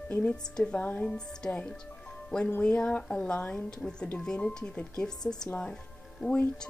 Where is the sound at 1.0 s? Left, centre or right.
Centre.